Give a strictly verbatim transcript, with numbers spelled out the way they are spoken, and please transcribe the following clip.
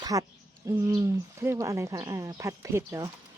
ผัด อืมเขาเรียกว่าอะไรคะอ่าผัดเผ็ดเหรอ